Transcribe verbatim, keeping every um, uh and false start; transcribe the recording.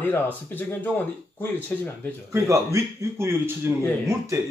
아니라 습지 견종은 구역이 쳐지면 안 되죠. 그러니까 윗, 윗구역이 쳐지는 건 예, 예. 물때.